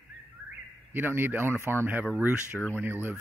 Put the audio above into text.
You don't need to own a farm and have a rooster when you live